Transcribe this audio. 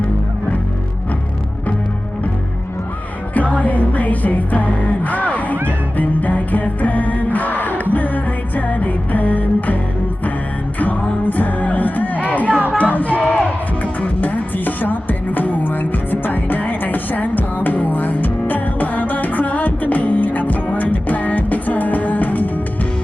ก็ยังไม่ใช่แฟน ยังเป็นได้แค่ friend เมื่อไรจะได้เป็นแฟนของเธอ ขอบคุณนะที่ชอบเป็นห่วงจะไปไหนไอ้ฉันก็ห่วง แต่ว่าบางครั้งก็มีแอบห่วงในแปลนของเธอ